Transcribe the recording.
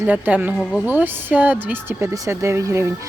Для темного волосся 259 гривень.